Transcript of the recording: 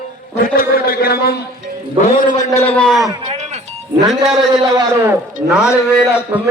పుట్టకోట గ్రామం, డోను మండలము, నంద్యాల జిల్లా వారు 4900.